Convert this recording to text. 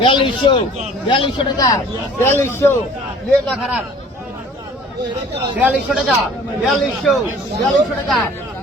4200, 4200 টাকা, 4200, নিয়ে না খারাপ। 4200 টাকা, 4200, 4200 টাকা।